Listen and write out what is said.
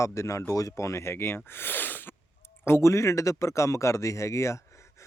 دے نال ڈوز پاؤنے ہیگے آ، اوہ گلی ڈنڈے دے اپر کم کردے ہیگے آ۔